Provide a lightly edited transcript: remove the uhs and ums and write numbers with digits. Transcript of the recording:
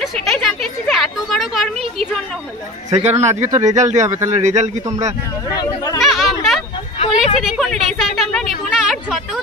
সেটাই জানতে এসেছি যে এত বড় গরমিল কি জন্য হলো। সেই কারণে আজকে তো রেজাল্ট দেওয়া হবে, তাহলে রেজাল্ট কি তোমরা? না, আমরা বলেছি দেখুন রেজাল্ট আমরা নেব না, আর যত